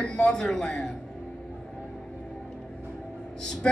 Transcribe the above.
Motherland.